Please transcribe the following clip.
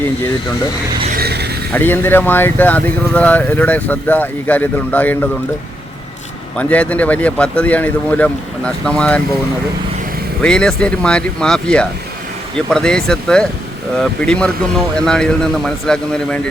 ചെയ്തിട്ടുണ്ട്. അടിയന്തിരമായിട്ട് അധികൃതരുടെ ശ്രദ്ധ ഈ കാര്യത്തിൽ ഉണ്ടാകേണ്ടതുണ്ട്. പഞ്ചായത്തിന്റെ വലിയ പദ്ധതിയാണ് ഇതുമൂലം നഷ്ടമാകാൻ പോകുന്നത്. Real estate mafia ഈ പ്രദേശത്ത് പിടിമുറുക്കുന്നു എന്നാണ് ഇതിൽ നിന്ന് മനസ്സിലാക്കുന്നതിന് വേണ്ടി.